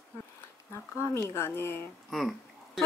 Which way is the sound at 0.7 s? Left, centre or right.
Left.